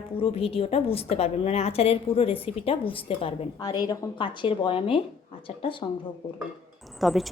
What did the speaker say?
পুরো ভিডিওটা বুঝতে পারবেন, মানে আচারের পুরো রেসিপিটা বুঝতে পারবেন। আর এইরকম কাচের বয়ামে আচারটা সংগ্রহ করবেন। তবে।